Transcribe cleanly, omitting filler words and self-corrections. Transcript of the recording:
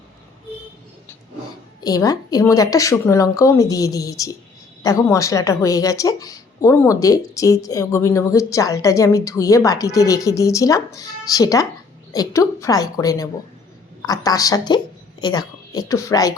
এবার এর মধ্যে একটা শুকনো লঙ্কাও আমি দিয়ে দিয়েছি। দেখো মশলাটা হয়ে গেছে। ওর মধ্যে যে গোবিন্দভোগের চালটা যে আমি ধুয়ে বাটিতে রেখে দিয়েছিলাম সেটা একটু ফ্রাই করে নেব। আর তার সাথে এই দেখো একটু ফ্রাই।